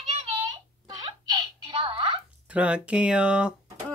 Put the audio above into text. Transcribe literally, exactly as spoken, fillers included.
들어와. 들어갈게요.